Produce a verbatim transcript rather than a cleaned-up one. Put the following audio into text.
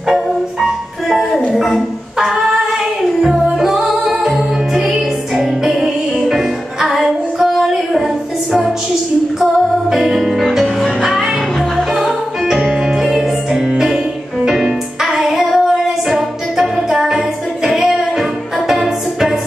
Of blood. I'm normal, please take me. I won't call you half as much as you call me. I'm normal, please take me. I have already stalked a couple guys, but they were not about surprise.